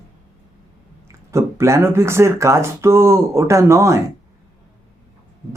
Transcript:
তো প্ল্যানোফিক্সের কাজ তো ওটা নয়।